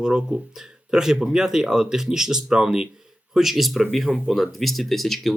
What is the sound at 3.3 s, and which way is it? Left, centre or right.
Speech, centre.